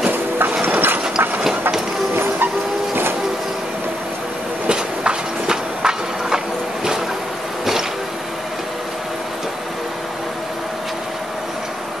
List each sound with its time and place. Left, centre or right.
0.1 s a sound: right
2.1 s music: right
4.6 s train: right